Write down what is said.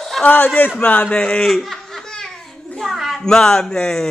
Oh, this mommy. Mommy.